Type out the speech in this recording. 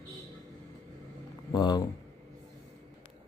Wow.